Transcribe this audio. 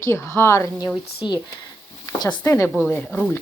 Такі гарні оці частини були рульки.